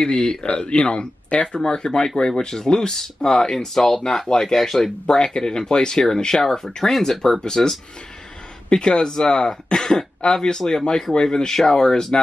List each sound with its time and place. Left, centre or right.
0.0 s speech: left
5.0 s speech: centre